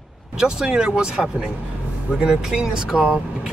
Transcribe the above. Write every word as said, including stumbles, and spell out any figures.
Just so you know what's happening, we're gonna clean this car because